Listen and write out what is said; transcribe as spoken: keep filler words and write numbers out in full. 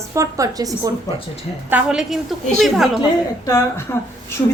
Spot purchase করতে, হ্যাঁ, তাহলে কিন্তু খুবই ভালো হবে। একটা সুবিধা।